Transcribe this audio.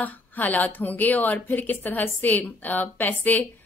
हालात होंगे और फिर किस तरह से पैसे।